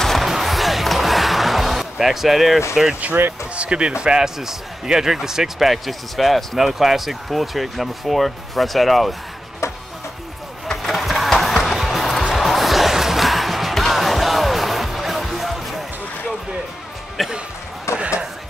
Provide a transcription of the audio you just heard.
Backside air, third trick. This could be the fastest. You gotta drink the six pack just as fast. Another classic pool trick, number 4, frontside ollie. Let's go big.